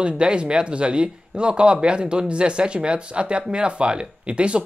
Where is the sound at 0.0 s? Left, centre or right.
Right.